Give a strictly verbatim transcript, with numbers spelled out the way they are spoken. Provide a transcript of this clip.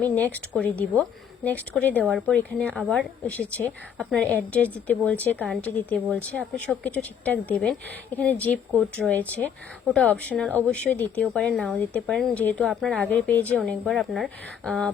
আমি নেক্সট করে দিব। নেক্সট করে দেওয়ার পর এখানে আবার এসেছে, আপনার অ্যাড্রেস দিতে বলছে, কান্ট্রি দিতে বলছে। আপনি সব কিছু ঠিকঠাক দেবেন। এখানে জিপ কোড রয়েছে, ওটা অপশনাল, অবশ্যই দিতেও পারেন, নাও দিতে পারেন। যেহেতু আপনার আগের পেজে অনেকবার আপনার।